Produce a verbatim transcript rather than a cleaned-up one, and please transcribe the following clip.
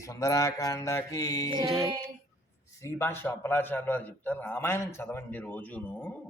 సుందరాకాండకి. శ్రీభాష్య అప్పలాచార్యులు వారు చెప్తారు, రామాయణం చదవండి రోజును.